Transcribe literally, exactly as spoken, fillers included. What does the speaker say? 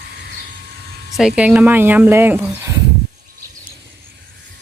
ใส่แกงหน้ำไม้ยามแรงพอ